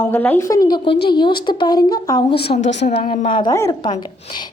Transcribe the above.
அவங்க லைஃப்பை நீங்கள் கொஞ்சம் யோசித்து பாருங்கள், அவங்க சந்தோஷமாக தான் இருப்பாங்க.